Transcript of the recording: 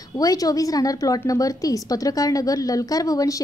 वय 24, राहणार plot number 30, पत्रकार नगर, ललकार भवन.